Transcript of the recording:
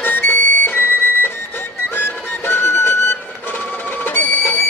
(no speech)